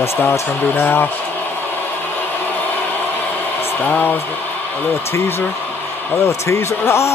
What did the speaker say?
What Styles gonna do now? Styles, a little teaser. A little teaser. Oh!